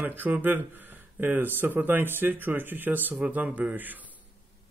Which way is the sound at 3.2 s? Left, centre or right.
Right.